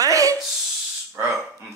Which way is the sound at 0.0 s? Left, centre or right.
Right.